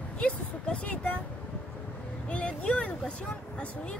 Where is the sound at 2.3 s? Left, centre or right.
Centre.